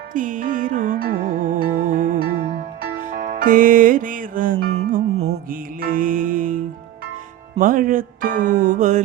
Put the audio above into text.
തീരുമോ? തേരിറങ്ങും മുകിലേ മഴത്തൂവൽ.